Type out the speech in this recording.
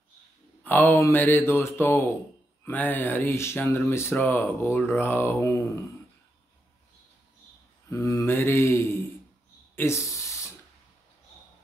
आओ मेरे दोस्तों, मैं हरीश चंद्र मिश्रा बोल रहा हूँ। मेरी इस।